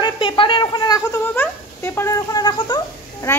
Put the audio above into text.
পেপারের ওখানে রাখো তো বাবা, পেপারের ওখানে রাখো তো।